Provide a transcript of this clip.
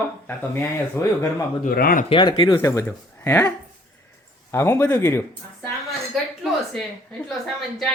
આ તો મેં અહીંયા જોયું, ઘરમાં બધું રણ ફેડ કર્યું છે બધું. હે, હા, હું બધું કર્યું? સામાન કેટલો છે, એટલો સામાન.